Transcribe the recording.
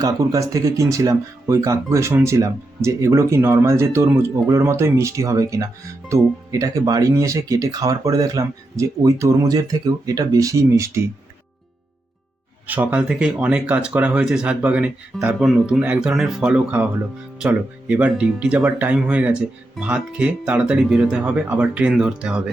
কাকুর কাছ থেকে কিনছিলাম, ওই কাকুকে শুনছিলাম যে এগুলো কি নর্মাল যে তরমুজ ওগুলোর মতোই মিষ্টি হবে কিনা। তো এটাকে বাড়ি নিয়ে এসে কেটে খাওয়ার পরে দেখলাম যে ওই তরমুজের থেকেও এটা বেশিই মিষ্টি। সকাল থেকেই অনেক কাজ করা হয়েছে ছাদ বাগানে, তারপর নতুন এক ধরনের ফলও খাওয়া হলো। চলো এবার ডিউটি যাবার টাইম হয়ে গেছে, ভাত খেয়ে তাড়াতাড়ি বেরোতে হবে, আবার ট্রেন ধরতে হবে।